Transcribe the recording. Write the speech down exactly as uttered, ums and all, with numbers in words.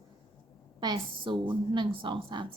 แปดศูนย์หนึ่งสองสาม